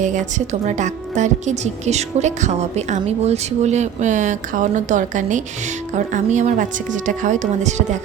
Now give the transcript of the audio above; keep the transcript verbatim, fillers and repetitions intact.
গেছে। তোমরা ডাক্তারকে জিজ্ঞেস করে খাওয়াবে, আমি বলছি বলে খাওয়ানোর দরকার নেই, কারণ আমি আমার বাচ্চাকে যেটা খাওয়াই তোমাদের সেটা দেখা।